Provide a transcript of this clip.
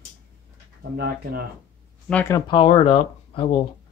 I'm not gonna power it up. I will.